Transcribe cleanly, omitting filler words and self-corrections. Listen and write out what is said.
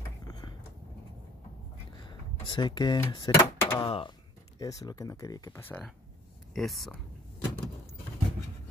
Sé que sería... Ah, eso es lo que no quería que pasara. Eso.